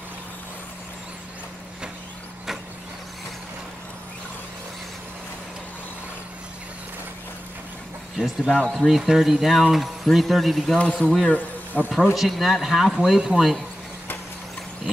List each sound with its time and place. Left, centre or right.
8.2 s speech: centre
11.7 s speech: centre
12.1 s speech: centre